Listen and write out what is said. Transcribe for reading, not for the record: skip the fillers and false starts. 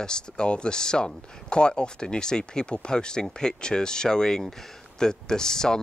Of the sun. Quite often you see people posting pictures showing the sun.